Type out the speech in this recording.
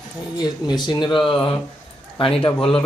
ଏ ମେସିନ୍ର ପାଣିଟା ଭଲ।